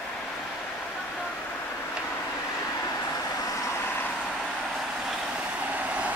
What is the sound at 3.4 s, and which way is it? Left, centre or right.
Vehicle, left.